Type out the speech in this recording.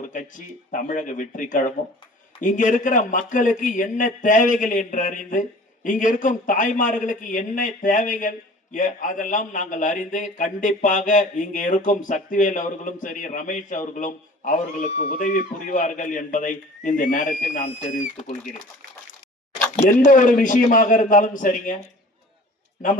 ஒரு கட்சி தமிழக வெற்றி கழகம். இங்க இருக்கிற மக்களுக்கு என்ன தேவைகள் என்று அறிந்து, இங்க இருக்கும் தாய்மார்களுக்கு என்ன தேவைகள் அதெல்லாம் நாங்கள் அறிந்து கண்டிப்பாக இங்க இருக்கும் சக்திவேல் அவர்களும் சரி, ரமேஷ் அவர்களும் அவர்களுக்கு உதவி புரிவார்கள் என்பதை இந்த நேரத்தில் நான் தெரிவித்துக் கொள்கிறேன். எந்த ஒரு விஷயமாக இருந்தாலும் சரிங்க. நம்ம.